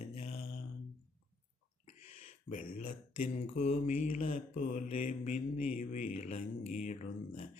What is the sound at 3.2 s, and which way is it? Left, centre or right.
Mantra, left.